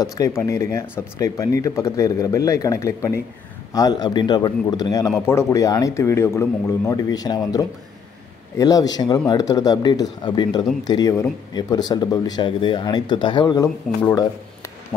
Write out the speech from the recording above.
Subscribe பண்ணிடுங்க. Subscribe பண்ணிவிட்டு பக்கத்தில் இருக்கிற பெல் ஐக்கானை கிளிக் பண்ணி ஆல் அப்படின்ற பட்டன் கொடுத்துருங்க. நம்ம போடக்கூடிய அனைத்து வீடியோக்களும் உங்களுக்கு நோட்டிஃபிகேஷனாக வந்துடும். எல்லா விஷயங்களும் அடுத்தடுத்த அப்டேட் அப்படின்றதும் தெரிய வரும். எப்போ ரிசல்ட் பப்ளிஷ் ஆகுது, அனைத்து தகவல்களும் உங்களோட.